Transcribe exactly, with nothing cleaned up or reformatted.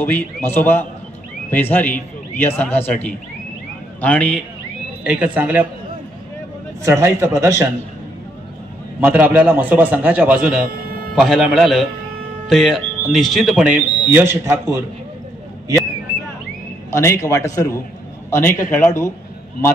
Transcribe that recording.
म्हसोबा पेझारी या संघासाठी आणि एक चांगल्या चढाईचं प्रदर्शन मात्र आपल्याला म्हसोबा संघाच्या बाजूनं पाहायला मिळालं. ते निश्चितपणे यश ठाकूर या अनेक वाटसरू, अनेक खेळाडू.